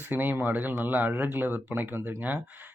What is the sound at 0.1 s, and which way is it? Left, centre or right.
A man's voice, right.